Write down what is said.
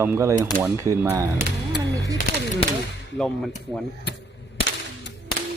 ลมก็เลยหวนคืนมา มันมีที่ฝุ่นเยอะ ลมมันหวน